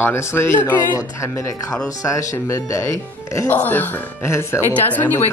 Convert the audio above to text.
Honestly, you know, a little 10-minute cuddle session midday, it hits different. It hits that little family cuddle. It does when you wake